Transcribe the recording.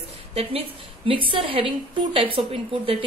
That means mixer having two types of input, that